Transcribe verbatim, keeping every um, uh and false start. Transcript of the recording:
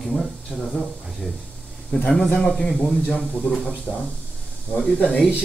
찾아서 가셔야지. 그럼 닮은 삼각형이 뭔지 한번 보도록 합시다. 어, 일단 에이씨.